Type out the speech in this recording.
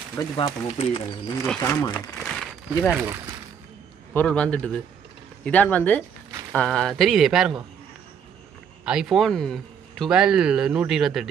உடைச்சு பார்ப்போம் எப்படி இருக்காங்க. இங்கே சாமான் இங்கே பாருங்க, பொருள் வந்துட்டுது. இதான் வந்து தெரியுதே பாருங்க, ஐஃபோன் 12 128.